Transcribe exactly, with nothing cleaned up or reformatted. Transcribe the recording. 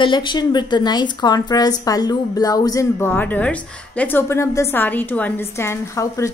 Collection with the nice contrast pallu, blouse and borders. Let's open up the saree to understand how pretty.